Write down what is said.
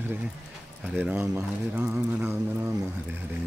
Hare, Hare Rama, Hare Rama, Rama Rama, Hare Hare.